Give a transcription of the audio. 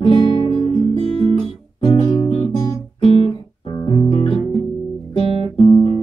(no speech)